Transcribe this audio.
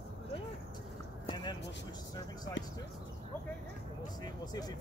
And then we'll switch serving sides too. Okay, yeah. And we'll see if we.